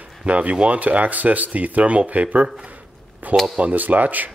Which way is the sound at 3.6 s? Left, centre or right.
Right.